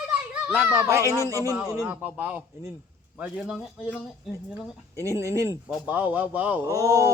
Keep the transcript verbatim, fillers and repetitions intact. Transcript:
ลากเบาๆ ไอ้นินไอ้นินไอ้นิน ลากเบา ไอ้นิน ๆมายืนตรงนี้มายืนตรงนี้ยืนตรงนี้ ไอ้นินไอ้นิน เบาๆเบาๆโอ้